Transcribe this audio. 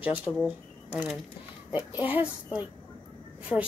Adjustable, and then it has, like, for a